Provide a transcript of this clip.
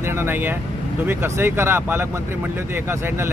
देणं नाही आहे. तुम्ही कसंही करा, पालकमंत्री म्हणले होते एका साईडनं.